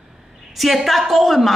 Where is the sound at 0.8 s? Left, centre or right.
Centre.